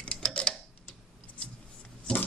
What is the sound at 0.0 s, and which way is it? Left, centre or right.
Clock, left.